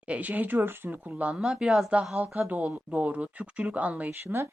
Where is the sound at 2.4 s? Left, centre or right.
Right.